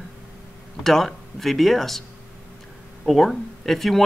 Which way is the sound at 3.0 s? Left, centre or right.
Centre.